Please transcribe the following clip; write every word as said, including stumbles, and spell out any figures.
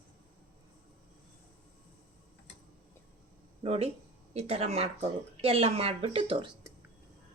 ನೋಡಿ, ಈ ಥರ ಮಾಡ್ಕೋಬೇಕು. ಎಲ್ಲ ಮಾಡಿಬಿಟ್ಟು ತೋರಿಸ್ತೀನಿ.